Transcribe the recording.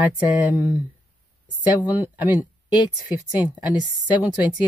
At 7, I mean 8:15, and it's 7:28.